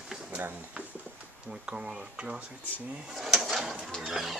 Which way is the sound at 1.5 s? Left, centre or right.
Right.